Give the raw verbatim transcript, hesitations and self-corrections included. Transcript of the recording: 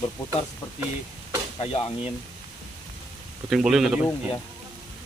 Berputar seperti kayak angin. Puting beliung gitu, Pak. Beliung, ya.